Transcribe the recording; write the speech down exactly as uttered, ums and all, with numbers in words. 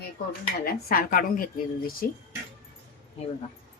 हे करून झालं, साल काढून घेतली दुधीची. हे बघा.